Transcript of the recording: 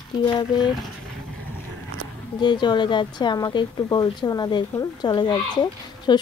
কীভাবে যে চলে যাচ্ছে, আমাকে একটু বলছে না, দেখুন চলে যাচ্ছে।